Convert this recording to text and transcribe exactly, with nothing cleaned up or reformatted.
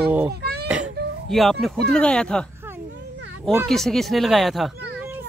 ये आपने खुद लगाया था? और किस किसने लगाया था?